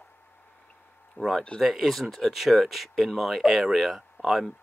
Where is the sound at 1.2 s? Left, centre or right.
Left.